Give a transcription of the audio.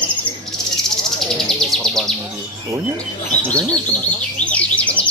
Sorbannya dia. Oh, ini kudanya teman.